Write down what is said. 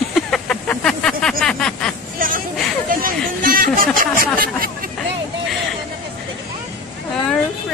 Our